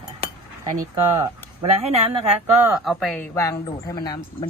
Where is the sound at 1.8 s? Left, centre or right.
Centre.